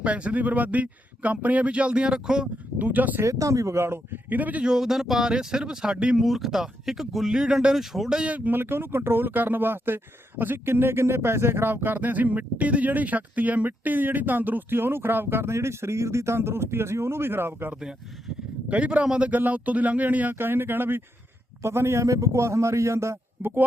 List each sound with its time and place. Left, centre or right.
0.0 s speech: right
2.7 s speech: right
3.2 s speech: right
4.1 s speech: right
4.6 s a man's voice: centre
6.1 s speech: centre
8.4 s speech: right
11.7 s speech: right
18.7 s speech: right
19.0 s speech: centre
19.3 s speech: right
20.4 s speech: right
21.6 s a man's voice: right
23.4 s speech: right